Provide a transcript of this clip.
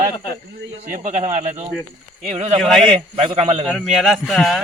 Shape बघ कसा मारलाय तो. ए व्हिडिओ दाखव रे. बायको कामाला लागेल. मेला असता.